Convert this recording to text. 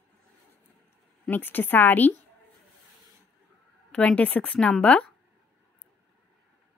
Next saree 26 number.